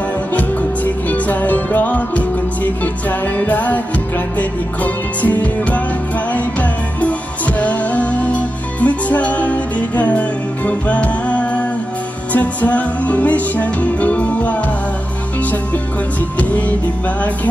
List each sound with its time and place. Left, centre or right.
0.3 s music: left
16.3 s music: left